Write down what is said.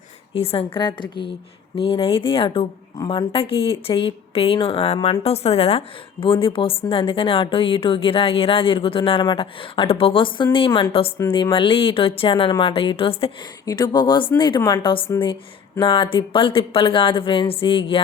ఈ సంక్రాంతికి నేనైతే అటు మంటకి చెయ్యి పెయిన్, మంట వస్తుంది కదా, బూందీ పోస్తుంది, అందుకని అటు ఇటు గిరా గిరా తిరుగుతున్నాను అనమాట. అటు పొగ వస్తుంది, మంట వస్తుంది, మళ్ళీ ఇటు వచ్చానమాట. ఇటు వస్తే ఇటు పొగ వస్తుంది, ఇటు మంట వస్తుంది. నా తిప్పలు తిప్పలు కాదు ఫ్రెండ్స్ ఈ.